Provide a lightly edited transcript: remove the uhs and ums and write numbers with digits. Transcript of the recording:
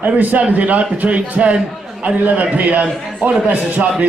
Every Saturday night between 10 and 11 p.m. All the best of Sharply.